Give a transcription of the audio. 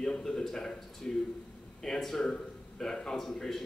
Able to detect to answer that concentration.